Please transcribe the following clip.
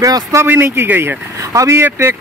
व्यवस्था भी नहीं की गई है। अभी ये।